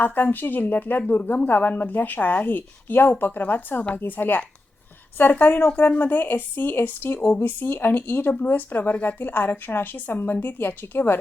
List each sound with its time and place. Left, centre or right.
0.0 s a woman's voice: left